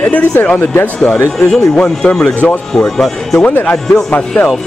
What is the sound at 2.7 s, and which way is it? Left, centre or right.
Speech, centre.